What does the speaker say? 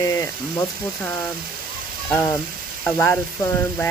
Multiple times. A lot of fun.